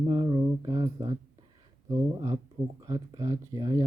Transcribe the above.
Brahmalokā saddo abbhuggacchi.